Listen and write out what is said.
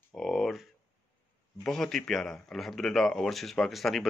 और बहुत ही प्यारा अल्हम्दुलिल्लाह ओवरसीज़ पाकिस्तानी।